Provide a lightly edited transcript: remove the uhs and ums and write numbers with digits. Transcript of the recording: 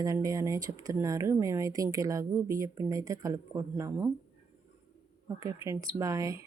అని చెప్తున్నారు. మేమైతే ఇంకెలాగూ బియ్యం పిండి అయితే కలుపుకుంటున్నాము. Okay friends, bye.